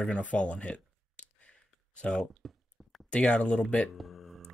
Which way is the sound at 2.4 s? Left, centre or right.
Centre.